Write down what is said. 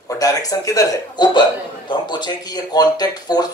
और डायरेक्शन किधर है? ऊपर। तो हम पूछें कि ये कॉन्टेक्ट फोर्स।